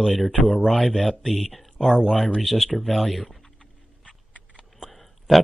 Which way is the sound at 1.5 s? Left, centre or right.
Centre.